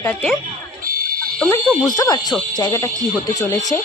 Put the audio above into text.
জায়গাটাতে তোমরা কি বুঝতে পারছো জায়গাটা কি হতে চলেছে?